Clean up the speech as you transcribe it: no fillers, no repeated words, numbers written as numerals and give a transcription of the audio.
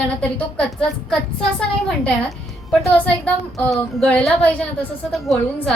ना तरी तो कच्चा कच्चा असं नाही म्हणता येणार, पण तो असा एकदम गळला पाहिजे ना तसं असं तो गळून.